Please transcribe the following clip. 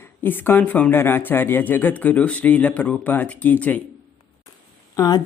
ISKCON founder Acharya Jagadguru Srila Prabhupada Ki Jai.